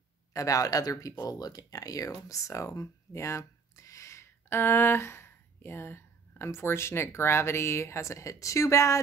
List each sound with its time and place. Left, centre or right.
0.3 s speech: left